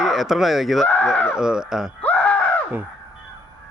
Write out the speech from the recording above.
എത്ര എണ്ണമായി നോക്കിയത്? ആ.